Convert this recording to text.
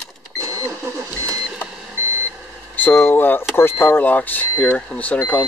So, of course, power locks here in the center console.